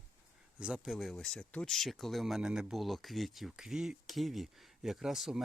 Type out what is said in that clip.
Запилилося. Тут ще, коли в мене не було квітів ківі, якраз у мене.